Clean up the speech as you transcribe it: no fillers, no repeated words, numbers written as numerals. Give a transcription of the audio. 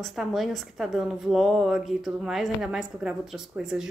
Os tamanhos que tá dando vlog e tudo mais, ainda mais que eu gravo outras coisas.